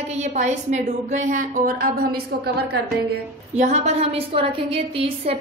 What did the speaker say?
कि ये पाइस में डूब गए हैं और अब हम इसको कवर कर देंगे। यहाँ पर हम इसको रखेंगे 30 से